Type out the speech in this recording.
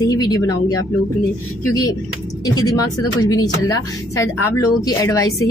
ही video बनाऊंगी आप लोगों के लिए, क्योंकि इनके दिमाग से तो कुछ भी नहीं चल रहा। शायद आप लोगों की एडवाइस से ही।